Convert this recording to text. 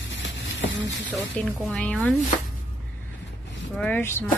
Anong susuotin ko ngayon? Where's my